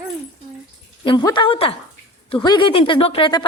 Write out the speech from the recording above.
એમ હોતા હોતા તું હોઈ ગઈ હતી ને પછી ડૉક્ટરે.